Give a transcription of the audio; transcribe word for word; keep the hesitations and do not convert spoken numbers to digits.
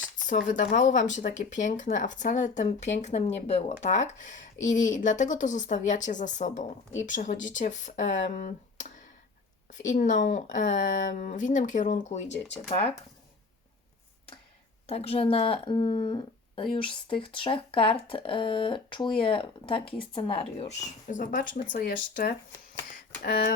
co wydawało Wam się takie piękne, a wcale tym pięknem nie było, tak? I dlatego to zostawiacie za sobą i przechodzicie w, w, inną, w innym kierunku idziecie, tak? Także na, już z tych trzech kart y, czuję taki scenariusz. Zobaczmy, co jeszcze.